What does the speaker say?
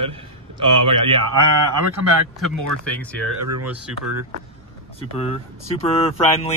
Oh my god, yeah, I would come back to more things here. Everyone was super, super, super friendly.